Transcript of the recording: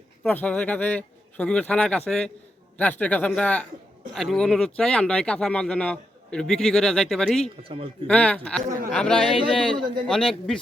প্রশাসনের কাছে, সখীপুর থানার কাছে, রাষ্ট্রের কাছে আমরা একটু অনুরোধ চাই, আমরা এই কাঁচামাল যেন একটু বিক্রি করে যাইতে পারি। হ্যাঁ, আমরা এই যে অনেক।